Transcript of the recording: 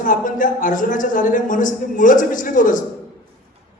आपण त्या अर्जुनाच्या झालेल्या मनस्थितीमुळेच विचलित होत असतो.